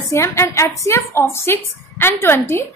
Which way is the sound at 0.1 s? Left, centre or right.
Left.